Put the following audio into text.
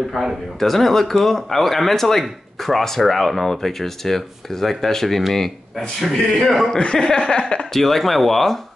Proud of you. Doesn't it look cool? I meant to cross her out in all the pictures too, because that should be me. That should be you. Do you like my wall?